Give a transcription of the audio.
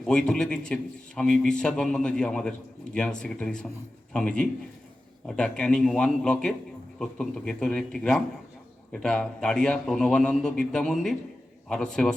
বই তুলে দিচ্ছেন স্বামী বিশ্বাত্মানন্দজি, আমাদের জেনারেল সেক্রেটারি স্বামীজি। এটা ক্যানিং 1 ব্লকের প্রত্যন্ত ভেতরের একটি গ্রাম। এটা দাঁড়িয়া প্রণবানন্দ বিদ্যা মন্দির, ভারত সেবা।